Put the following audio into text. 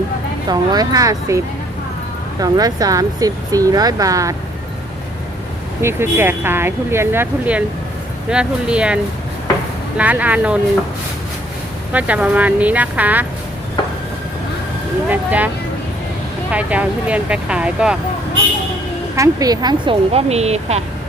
250 230 400 บาท นี่คือแกะขายทุเรียนเนื้อทุเรียน เนื้อทุเรียน ร้านอานนท์ก็จะประมาณนี้นะคะนี่นะจ๊ะ ใครจะเอาทุเรียนไปขายก็ ทั้งปีทั้งส่งก็มีค่ะ